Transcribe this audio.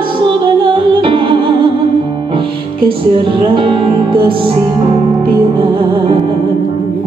Del alma que se arranca sin piedad.